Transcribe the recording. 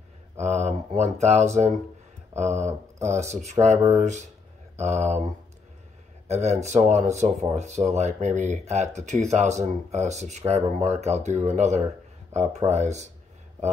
1,000 subscribers, and then so on and so forth. So like maybe at the 2,000 subscriber mark, I'll do another prize.